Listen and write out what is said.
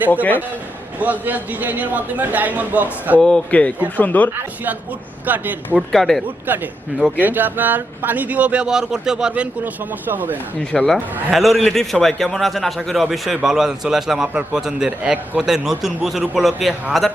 ওকে। Gorgeous ডিজাইনের মাধ্যমে diamond box. ওকে, খুব সুন্দর। রাশিয়ান উড কাঠের। উড কাঠের। উড কাঠের। ওকে। এটা আপনার পানি দিয়েও ব্যবহার করতে পারবেন, কোনো সমস্যা হবে না। ইনশাল্লাহ। হ্যালো রিলেটিভ, সবাই কেমন আছেন? আশা করি অবশ্যই ভালো আছেন। চলে আসলাম আপনার পছন্দের এক কথায় নতুন বছর উপলক্ষে হাজার।